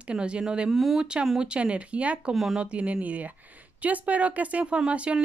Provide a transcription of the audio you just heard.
Que nos llenó de mucha, mucha energía, como no tienen idea. Yo espero que esta información